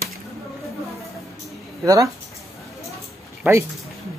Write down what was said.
इधर आ भाई।